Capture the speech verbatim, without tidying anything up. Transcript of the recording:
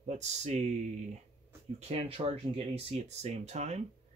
Let's see. You can charge and get A C at the same time.